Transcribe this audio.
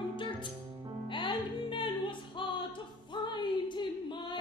Dirt, and man was hard to find in my